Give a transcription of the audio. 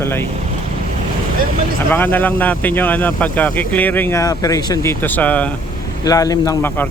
Tulay. Abangan na lang natin yung pagka-clearing operation dito sa lalim ng MacArthur.